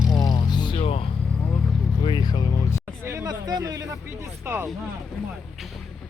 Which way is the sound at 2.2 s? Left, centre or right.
Left.